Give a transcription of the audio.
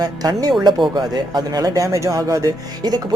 தண்ணி உள்ள போகாது, அதனால டேமேஜும் ஆகாது. இதுக்கு.